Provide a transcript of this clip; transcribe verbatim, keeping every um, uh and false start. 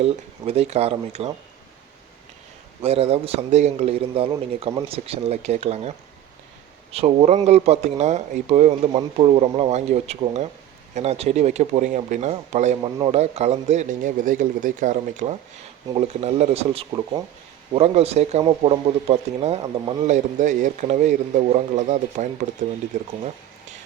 விதைக்க ஆரம்பிக்கலாம். வேறு ஏதாவது சந்தேகங்கள் இருந்தாலும் நீங்கள் கமெண்ட் செக்ஷனில் கேட்கலாங்க. ஸோ உரங்கள் பார்த்திங்கன்னா இப்போவே வந்து மண்புழு உரம்லாம் வாங்கி வச்சுக்கோங்க. ஏன்னா செடி வைக்க போகிறீங்க அப்படின்னா பழைய மண்ணோட கலந்து நீங்கள் விதைகள் விதைக்க ஆரம்பிக்கலாம். உங்களுக்கு நல்ல ரிசல்ட்ஸ் கொடுக்கும். உரங்கள் சேர்க்காம போடும்போது பார்த்திங்கன்னா அந்த மண்ணில் இருந்த ஏற்கனவே இருந்த உரங்களை தான் அது பயன்படுத்த வேண்டியது இருக்குங்க.